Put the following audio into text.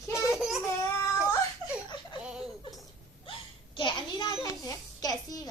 แมว แกะอันนี้ได้ด้วยเนี่ยแกะซี่.